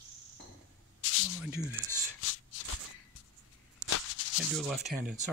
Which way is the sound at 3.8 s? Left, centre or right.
Left.